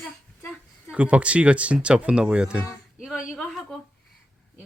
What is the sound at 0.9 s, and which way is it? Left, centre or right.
Speech, centre.